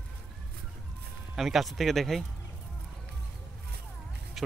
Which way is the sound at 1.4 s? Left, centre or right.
Centre.